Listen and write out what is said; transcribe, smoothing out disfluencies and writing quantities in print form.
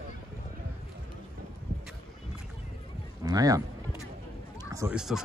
Naja, so ist das.